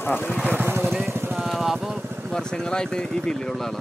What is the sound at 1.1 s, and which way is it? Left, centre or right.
Vehicle, right.